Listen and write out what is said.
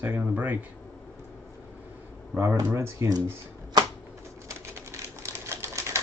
Second of the break. Robert and the Redskins.